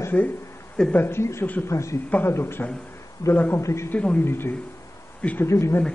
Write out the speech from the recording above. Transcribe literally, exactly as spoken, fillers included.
Fait est bâti sur ce principe paradoxal de la complexité dans l'unité, puisque Dieu lui-même est